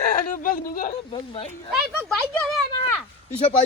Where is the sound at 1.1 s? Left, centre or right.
Centre.